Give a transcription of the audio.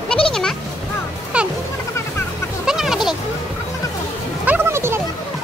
Nabili niya, ma? Oo. Saan? Saan niya nga nabili? Kala ko ba may pila rin?